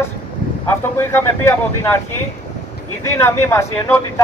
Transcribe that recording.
Αυτό που είχαμε πει από την αρχή, η δύναμή μας, η ενότητά.